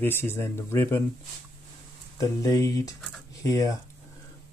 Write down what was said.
This is then the ribbon, the lead here.